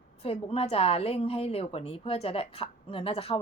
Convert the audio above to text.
Facebook น่าจะเร่งให้เร็วกว่านี้เพื่อจะได้เงินน่าจะเข้า